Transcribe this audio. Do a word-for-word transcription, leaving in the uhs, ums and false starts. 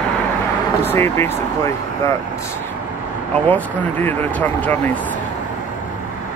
To say basically that I was going to do the return journeys.